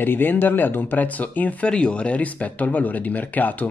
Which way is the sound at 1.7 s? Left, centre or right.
Left.